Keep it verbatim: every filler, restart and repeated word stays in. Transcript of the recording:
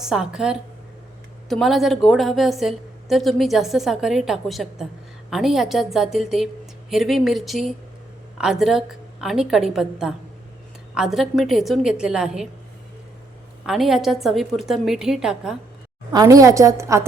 साखर. तुम्हाला जर गोड हवे असेल तर तुम्ही जास्त साखरही टाकू शकता. आणि याच्यात जातील ते हिरवी मिरची, अद्रक आणि कढीपत्ता. अद्रक मी ठेचून घेतलेला आहे. आणि याच्यात चवीपुरतं मीठही टाका. आणि याच्यात आता.